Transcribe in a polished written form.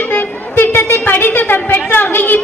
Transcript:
திட்டத்தை படித்த தம் பெற்றோர்கள்.